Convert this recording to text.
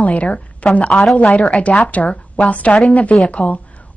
From the Autolighter adapter while starting the vehicle.